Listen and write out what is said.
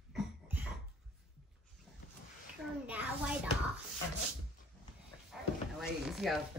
Turn that light off. That way you can see how